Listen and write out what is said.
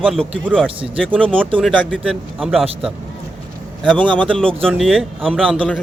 আবার লক্ষ্মীপুরেও আসছি, যে কোনো মুহূর্তে উনি ডাক দিতেন, আমরা আসতাম এবং আমাদের লোকজন নিয়ে আমরা আন্দোলন।